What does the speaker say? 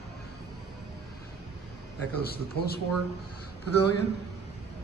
That goes to the post-war pavilion.